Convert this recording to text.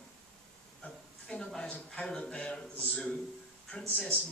A thing about a polar bear at the zoo, Princess.